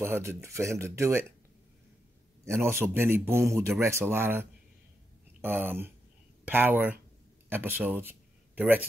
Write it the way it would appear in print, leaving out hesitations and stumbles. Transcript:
For him to do it. And also Benny Boom, who directs a lot of Power episodes, directed